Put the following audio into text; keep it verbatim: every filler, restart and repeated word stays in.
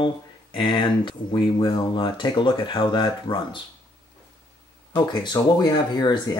And we will uh, take a look at how that runs. Okay, so what we have here is the